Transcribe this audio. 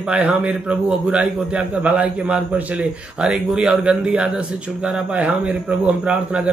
पाए। हाँ मेरे प्रभु, वह बुराई को त्याग कर भलाई के मार्ग पर चले, हर एक बुरी और गंदी आदत से छुटकारा पाए। हाँ मेरे प्रभु, हम प्रार्थना।